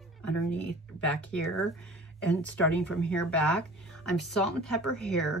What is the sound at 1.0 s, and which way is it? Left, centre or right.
Speech, centre.